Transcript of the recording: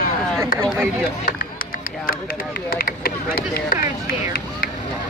The old lady up there. Yeah, I can see right there. There.